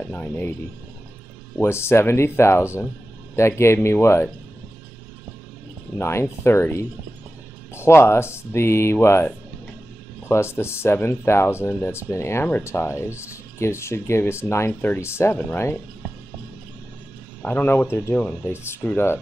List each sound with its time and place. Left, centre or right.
0.1 s speech: left
1.6 s speech: left
5.9 s speech: left
14.7 s speech: left
15.0 s speech: left
17.4 s speech: left
18.1 s speech: left
18.5 s speech: left